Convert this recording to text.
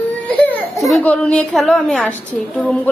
তুমি গরু নিয়ে খেলো, আমি আসছি একটু রুমগুলো।